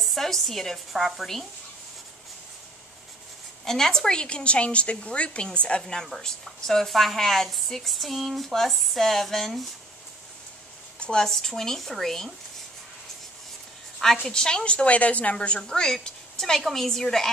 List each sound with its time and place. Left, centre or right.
0.0 s a woman's voice: centre
3.6 s a woman's voice: centre
11.0 s a woman's voice: centre
14.2 s a woman's voice: centre